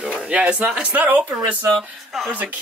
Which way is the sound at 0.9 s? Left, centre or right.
Right.